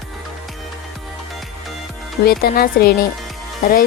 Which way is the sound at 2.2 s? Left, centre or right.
Left.